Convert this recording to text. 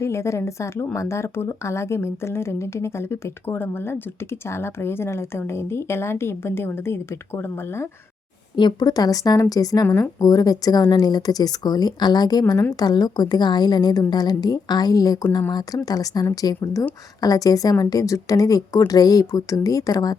లేదా 2 సార్లు మందార పూలు అలాగే మెంతుల్ని రెండింటిని కలిపి పెట్టుకోవడం వల్ల జుట్టుకి చాలా ప్రయోజనాలు అయితే ఉన్నాయండి. ఎలాంటి ఇబ్బంది ఉండదు ఇది పెట్టుకోవడం వల్ల. ఎప్పుడు తలస్నానం చేసినా మనం గోరువెచ్చగా ఉన్న నీళ్ళతో చేసుకోవాలి. అలాగే మనం తలలో కొద్దిగా ఆయిల్ అనేది ఉండాలండి. ఆయిల్ లేకున్నా మాత్రం తలస్నానం చేయకూడదు. అలా చేసామంటే జుట్టు అనేది ఎక్కువ డ్రై అయిపోతుంది. తర్వాత.